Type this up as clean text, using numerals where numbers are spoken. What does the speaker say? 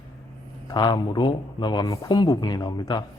다음으로 넘어가면 COM 부분이 나옵니다.